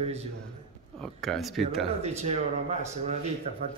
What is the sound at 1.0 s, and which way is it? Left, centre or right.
Speech, centre.